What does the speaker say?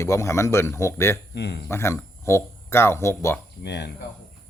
บ่มันหันมันเบิ่น6เด้ อืม มันหัน696บ่ แม่น